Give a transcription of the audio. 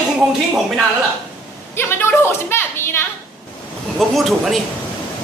คุณคงทิ้งผมไปนานแล้วล่ะ อย่ามาดูถูกฉันแบบนี้นะ ผมก็พูดถูกนะนี่